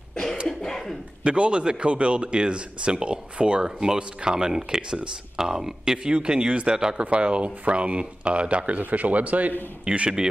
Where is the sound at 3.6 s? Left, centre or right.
Centre.